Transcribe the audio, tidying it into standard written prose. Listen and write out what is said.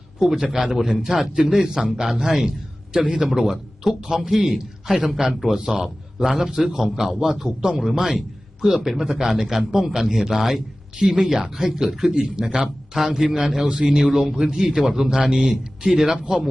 ผู้บัญชาการตำรวจแห่งชาติจึงได้สั่งการให้เจ้าหน้าที่ตำรวจทุกท้องที่ให้ทำการตรวจสอบร้านรับซื้อของเก่าว่าถูกต้องหรือไม่ เพื่อเป็นมาตรการในการป้องกันเหตุร้ายที่ไม่อยากให้เกิดขึ้นอีกนะครับ ทางทีมงาน LC News ลงพื้นที่จังหวัดปทุมธานีที่ได้รับข้อมูล